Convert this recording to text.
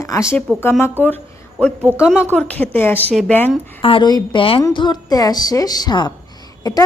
আসে পোকামাকড়, ওই পোকামাকড় খেতে আসে ব্যাঙ, আর ওই ব্যাঙ ধরতে আসে সাপ। এটা।